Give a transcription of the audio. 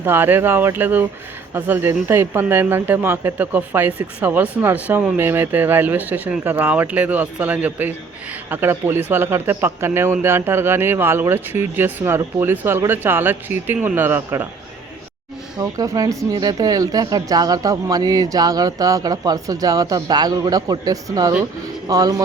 దారే రావట్లేదు. అసలు ఎంత ఇబ్బంది అయిందంటే మాకైతే ఒక 5-6 అవర్స్ నడిచాము మేమైతే. రైల్వే స్టేషన్ ఇంకా రావట్లేదు అస్సలు అని చెప్పి అక్కడ పోలీస్ వాళ్ళకి కడితే పక్కనే ఉంది అంటారు, కానీ వాళ్ళు కూడా చీట్ చేస్తున్నారు. పోలీస్ వాళ్ళు కూడా చాలా చీటింగ్ ఉన్నారు అక్కడ. ఓకే ఫ్రెండ్స్, మీరైతే వెళ్తే అక్కడ జాగ్రత్త, మనీ జాగ్రత్త, అక్కడ పర్సులు జాగ్రత్త, బ్యాగులు కూడా కొట్టేస్తున్నారు ఆల్మోస్ట్.